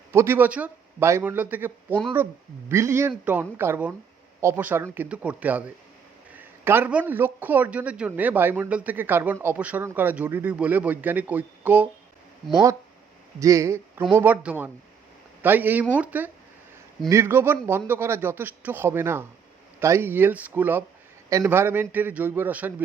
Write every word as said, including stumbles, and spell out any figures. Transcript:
প্রতি বছর বায়ুমণ্ডল থেকে পনেরো billion ton carbon অপসারণ কিন্তু করতে হবে। কার্বন লক্ষ্য অর্জনের জন্য বায়ুমণ্ডল থেকে কার্বন অপসারণ করা জরুরি বলে বৈজ্ঞানিক ঐক্য মত যে ক্রমবর্ধমান, তাই এই মুহূর্তে নির্গমন বন্ধ করা যথেষ্ট হবে না। তাই Yale school of এনভায়রনমেন্টের জৈব রসায়ন।